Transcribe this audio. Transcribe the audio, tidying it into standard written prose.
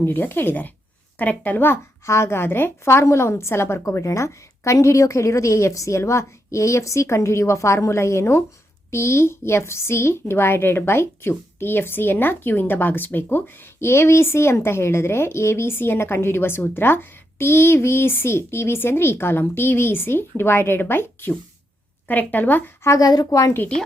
ಕಂಡುಹಿಡಿಯೋಕೆ ಹೇಳಿದ್ದಾರೆ, ಕರೆಕ್ಟ್ ಅಲ್ವಾ? ಹಾಗಾದರೆ ಫಾರ್ಮುಲಾ ಒಂದು ಸಲ ಬರ್ಕೊಬಿಡೋಣ. ಕಂಡುಹಿಡಿಯೋಕೆ ಹೇಳಿರೋದು AFC ಅಲ್ವಾ? AFC ಕಂಡುಹಿಡಿಯುವ ಫಾರ್ಮುಲಾ ಏನು? TFC divided by Q. TFಸಿಯನ್ನು Q ಇಂದ ಭಾಗಿಸ್ಬೇಕು. AVC ಅಂತ ಹೇಳಿದ್ರೆ, AVಸಿಯನ್ನು ಕಂಡುಹಿಡಿಯುವ ಸೂತ್ರ TVC. TVC ಅಂದರೆ ಈ column, TVC divided by Q, correct ಅಲ್ವಾ? ಹಾಗಾದರೆ ಕ್ವಾಂಟಿಟಿ.